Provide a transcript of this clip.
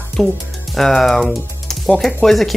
Qualquer coisa que